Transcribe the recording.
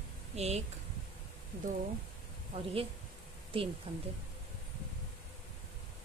1, 2 और ये 3 फंदे।